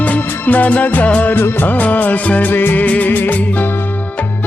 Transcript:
ನನಗಾರು ಆಸರೆ.